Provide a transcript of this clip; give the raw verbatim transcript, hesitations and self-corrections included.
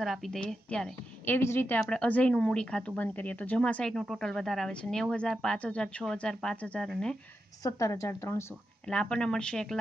આપી દઈએ ત્યારે. એવી જ રીતે આપણે અજયનું મૂડી ખાતું બંધ કરીએ તો જમા સાઈડનો ટોટલ વધારે આવે છે નેવું હજાર, પાંચ હજાર, છ હજાર, પાંચ હજાર અને સત્તર હજાર ત્રણસો. એટલે આપણને મળશે એક.